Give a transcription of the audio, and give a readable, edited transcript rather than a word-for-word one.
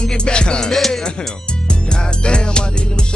Get back them days. God damn, my nigga.